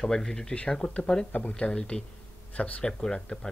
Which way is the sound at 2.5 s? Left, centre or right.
Left.